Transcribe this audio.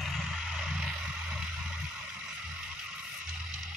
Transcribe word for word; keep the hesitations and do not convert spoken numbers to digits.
(no speech)